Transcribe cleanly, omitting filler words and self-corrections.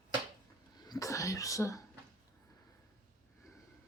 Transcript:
Та й все.